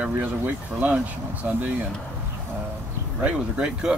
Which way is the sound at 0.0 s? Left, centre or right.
Right.